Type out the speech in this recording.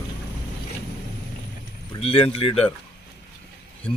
Brilliant leader.